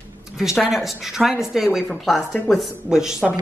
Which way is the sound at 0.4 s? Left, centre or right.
Centre.